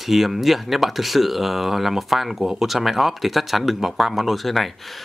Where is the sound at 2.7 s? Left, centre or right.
Centre.